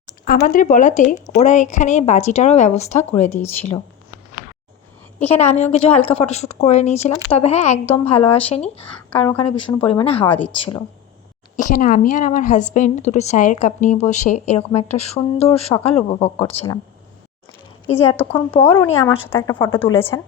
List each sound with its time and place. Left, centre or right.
0.3 s speech: left
5.3 s speech: left
10.2 s speech: centre
10.6 s speech: centre
11.5 s speech: left
17.9 s speech: centre
18.3 s speech: left
18.7 s speech: centre